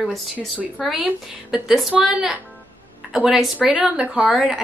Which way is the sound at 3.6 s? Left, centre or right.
Right.